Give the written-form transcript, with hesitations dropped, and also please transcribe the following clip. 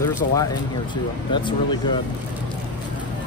There's a lot in here too. That's really good.